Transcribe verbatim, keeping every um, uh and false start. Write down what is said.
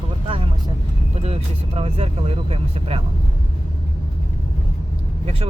Повертаємося, подивившись у праве дзеркало, і рухаємося прямо. Якщо